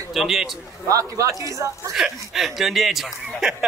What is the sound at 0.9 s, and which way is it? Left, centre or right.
Speech, right.